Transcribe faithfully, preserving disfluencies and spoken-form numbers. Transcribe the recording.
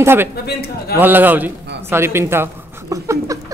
ପିନ୍ଧାବେ, ଭଲ ଲଗାଉଛି। ସରି, ପିନ୍ଧାଅ।